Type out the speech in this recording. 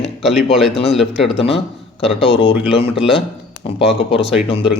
கள்ளிப்பாளையத்துலேருந்து left எடுத்தோன்னா கரெக்டாக ஒரு கிலோமீட்டரில் நம்ம பார்க்க போகிற சைட் வந்துருங்க.